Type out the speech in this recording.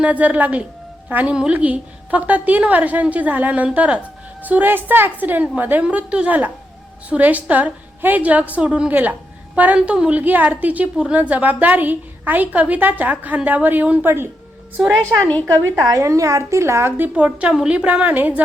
नजर लागली आणि मुलगी फक्त 3 वर्षांची झाल्यानंतरच सुरेशचा ॲक्सिडेंटमध्ये मृत्यू झाला. सुरेश तर हे जग सोडून गेला, परंतु मुलगी आरतीची पूर्ण जबाबदारी आई कविताच्या खांद्यावर येऊन पडली. सुरेश आणि कविता यांनी आरतीला अगदी पोटच्या मुलीप्रमाणे.